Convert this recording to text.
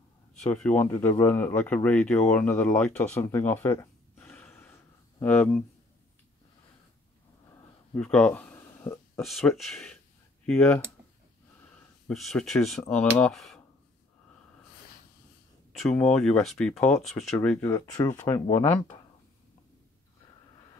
So if you wanted to run like a radio or another light or something off it. We've got a switch here which switches on and off. Two more USB ports which are rated at 2.1 amp.